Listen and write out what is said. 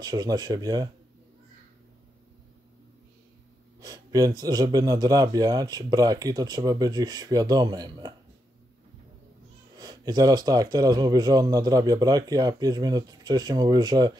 Patrzysz na siebie. Więc żeby nadrabiać braki, to trzeba być ich świadomym. I teraz tak, teraz mówi, że on nadrabia braki, a 5 minut wcześniej mówi, że